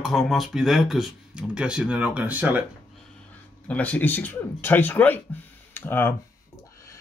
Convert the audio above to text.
Alcohol must be there because I'm guessing they're not going to sell it unless it is expensive. Tastes great.